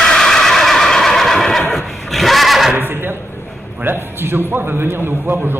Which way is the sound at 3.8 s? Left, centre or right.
Right.